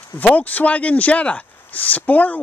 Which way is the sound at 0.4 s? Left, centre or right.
Left.